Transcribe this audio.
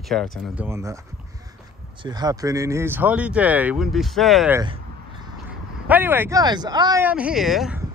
Out, and I don't want that to happen in his holiday. It wouldn't be fair. Anyway, guys, I am here.